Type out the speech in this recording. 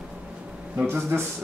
Notice this.